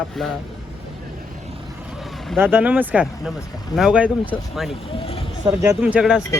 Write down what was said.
आपला. दादा नमस्कार. नमस्कार. नाव काय तुमचं? माणिक. सर्जा तुमच्याकडे असतो.